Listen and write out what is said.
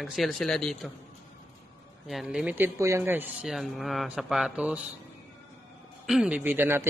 Nag-sale sila dito. Yan, limited po yan guys. Yan, mga sapatos. Bibida natin.